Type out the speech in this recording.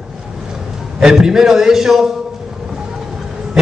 El primero de ellos.